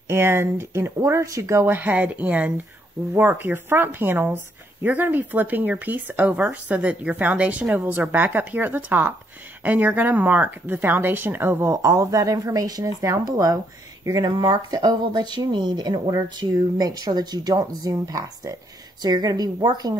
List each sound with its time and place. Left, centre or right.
0.1 s speech: right
1.7 s speech: right
11.7 s speech: right
13.2 s speech: right
16.3 s speech: right
19.0 s speech: right